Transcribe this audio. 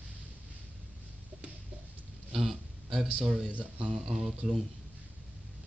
Accessories on our clone.